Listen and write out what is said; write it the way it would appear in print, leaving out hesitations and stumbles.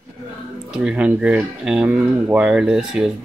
300M wireless USB.